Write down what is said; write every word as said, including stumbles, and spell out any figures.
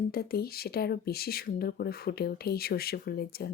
দিনটাতেই সেটা আরও বেশি সুন্দর করে ফুটে ওঠে এই সর্ষে ফুলের জন্য।